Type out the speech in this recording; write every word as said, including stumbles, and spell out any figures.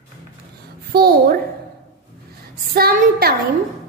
For some time.